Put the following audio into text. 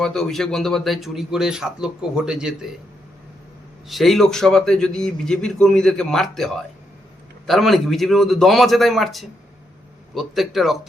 অভিষেক বন্দ্যোপাধ্যায় চুরি করে 7 লক্ষ ভোটে যেতে, সেই লোকসভাতে যদি বিজেপির কর্মীদেরকে মারতে হয়, তার মানে কি বিজেপির মধ্যে দম আছে তাই মারছে। প্রত্যেকটা রক্ত।